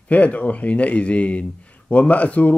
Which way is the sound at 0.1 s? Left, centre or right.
Left.